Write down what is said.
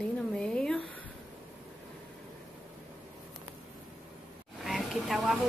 Ali no meio. Aí aqui tá o arroz.